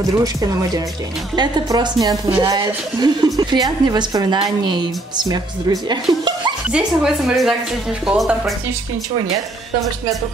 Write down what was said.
Подружкой на мой день рождения. Это просто мне напоминает приятные воспоминания и смех с друзьями. Здесь находится мой рюкзак из летней школы, там практически ничего нет, потому что у меня только